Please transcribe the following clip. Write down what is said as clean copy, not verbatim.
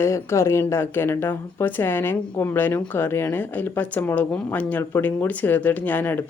കറി ഉണ്ടാക്കാൻ കേട്ടോ. അപ്പോൾ ചേനയും കുമ്പളനും കറിയാണ്. അതിൽ പച്ചമുളകും മഞ്ഞൾപ്പൊടിയും കൂടി ചേർത്തിട്ട് ഞാൻ അടുപ്പ്.